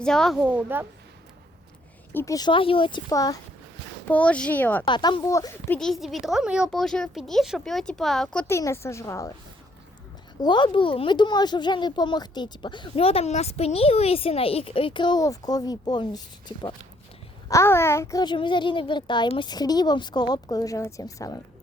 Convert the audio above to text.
Взяла голубя і пішла його, типа, положила. А там було в під'їзді відро, ми його положили в під'їзд, щоб його, типа, коти не сожрали. Голубу ми думали, що вже не допомогти. Типа, у нього там на спині лисина і крило в крові повністю, типа. Але, коротше, ми з Аріною вертаємось з хлібом, з коробкою вже цим самим.